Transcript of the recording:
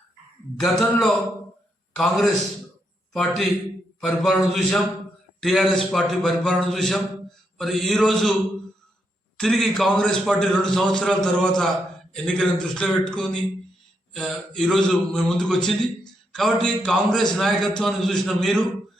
గతంలో కాంగ్రెస్ పార్టీ పరిపాలన చూశాం, టీఆర్ఎస్ పార్టీ పరిపాలన చూశాం. మరి ఈరోజు తిరిగి కాంగ్రెస్ పార్టీ 2 సంవత్సరాల తర్వాత ఎన్నికలను దృష్టిలో పెట్టుకొని ఈరోజు మేము ముందుకు వచ్చింది. కాబట్టి కాంగ్రెస్ నాయకత్వాన్ని చూసిన మీరు